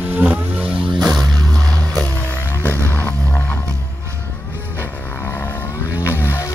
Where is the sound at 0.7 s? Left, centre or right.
Right.